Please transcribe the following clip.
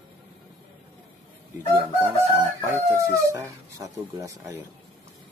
Didiamkan sampai tersisa satu gelas air.